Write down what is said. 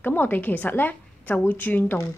咁我哋其實咧就會轉動。